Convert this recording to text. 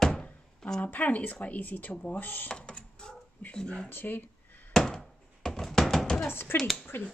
Apparently it's quite easy to wash if you need to. But that's pretty